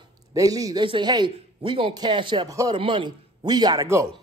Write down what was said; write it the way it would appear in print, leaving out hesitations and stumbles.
They leave. They say, hey, we gonna cash app her the money. We gotta go.